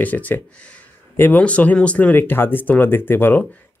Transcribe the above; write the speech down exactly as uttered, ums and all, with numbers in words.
এসেছে। এবং সহিহ মুসলিমের একটি হাদিস তোমরা দেখতে পারো।